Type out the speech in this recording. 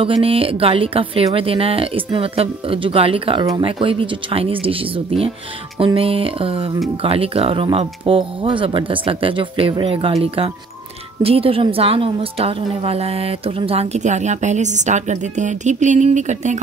लोगों ने गार्लिक का फ्लेवर देना है इसमें, मतलब जो गार्लिक का अरोमा है, कोई भी जो चाइनीज़ डिशेस होती हैं उनमें गार्लिक का अरोमा बहुत ज़बरदस्त लगता है, जो फ्लेवर है गार्लिक का। जी तो रमज़ान ऑलमोस्ट स्टार्ट होने वाला है, तो रमज़ान की तैयारियां पहले से स्टार्ट कर देते हैं। डीप क्लीनिंग भी करते हैं।